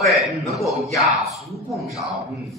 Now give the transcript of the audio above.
位能够雅俗共赏。